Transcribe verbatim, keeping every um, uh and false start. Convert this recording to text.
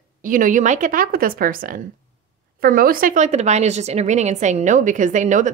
You know, you might get back with this person. For most, I feel like the divine is just intervening and saying no because they know that